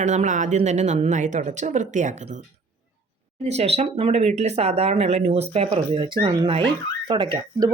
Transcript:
നമ്മൾ ആദ്യം തന്നെ നന്നായി തുടച്ച് വൃത്തിയാക്കുന്നത്. അതിനുശേഷം നമ്മുടെ വീട്ടിൽ സാധാരണയുള്ള ന്യൂസ് പേപ്പർ ഉപയോഗിച്ച് നന്നായി തുടയ്ക്കാം.